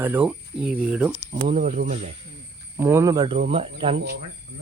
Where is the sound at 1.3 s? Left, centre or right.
Right.